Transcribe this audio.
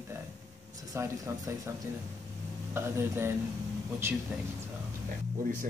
That society's going to say something other than what you think. So. What do you say?